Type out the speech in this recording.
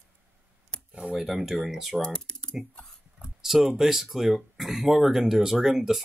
Oh wait, I'm doing this wrong. So basically, what we're going to do is we're going to define